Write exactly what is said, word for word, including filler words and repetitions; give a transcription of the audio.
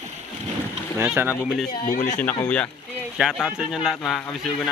Ayan, sana bumili, bumili si na kuya. Shoutout sa inyo lahat mga kabisugo.